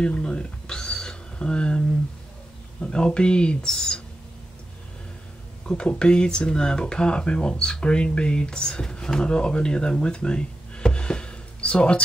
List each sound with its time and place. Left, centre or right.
0.0 s speech: left
5.7 s speech: centre